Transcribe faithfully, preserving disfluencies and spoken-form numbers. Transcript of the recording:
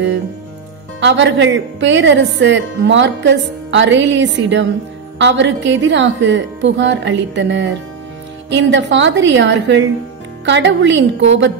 அவர்கள் பேரரசர் மார்க்கஸ் அரேலியஸிடம் அவருக்கு எதிராக புகார் அளித்தனர். இந்த பாதிரியார்கள் கடவுளின் கோபத்தை